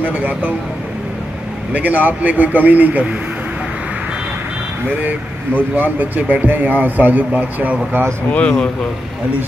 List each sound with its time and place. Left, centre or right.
0.0 s speech: right
1.7 s speech: right
5.0 s speech: right
8.3 s speech: left